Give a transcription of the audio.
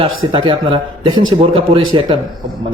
আসছে, তাকে আপনারা দেখেন সে বোরকা পরে সে একটা মানে।